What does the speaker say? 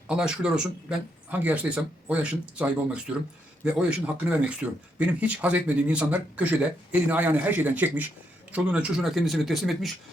Allah'a şükürler olsun, ben hangi yaştaysam o yaşın sahibi olmak istiyorum ve o yaşın hakkını vermek istiyorum. Benim hiç haz etmediğim insanlar köşede elini ayağını her şeyden çekmiş, çoluğuna çocuğuna kendisini teslim etmiş.